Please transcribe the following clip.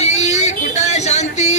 कुठं आहे शांती?